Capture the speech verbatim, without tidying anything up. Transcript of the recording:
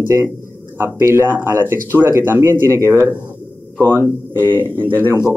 Apela a la textura, que también tiene que ver con eh, entender un poco.